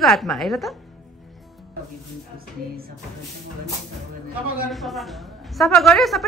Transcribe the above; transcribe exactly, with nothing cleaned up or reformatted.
हातमा हेर त। सफा गर्यो सबै।